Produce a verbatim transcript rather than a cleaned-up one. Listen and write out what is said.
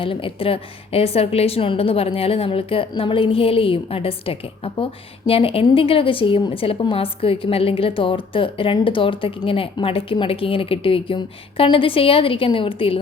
എത്ര air circulation ഉണ്ടെന്ന് പറഞ്ഞാലും നമ്മൾക്ക് നമ്മൾ ഇൻഹേൽ ചെയ്യും ആ ഡസ്റ്റൊക്കെ. അപ്പോൾ ഞാൻ എന്തെങ്കിലുമൊക്കെ ചെയ്യും. ചിലപ്പോൾ മാസ്ക് വയ്ക്കും, അല്ലെങ്കിൽ തോർത്ത് രണ്ട് തോർത്തൊക്കെ ഇങ്ങനെ മടക്കി മടക്കി ഇങ്ങനെ കെട്ടി വയ്ക്കും. കാരണം ഇത് ചെയ്യാതിരിക്കാൻ നിവൃത്തിയില്ല.